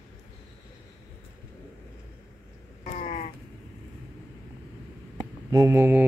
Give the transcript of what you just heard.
Mu mu mu.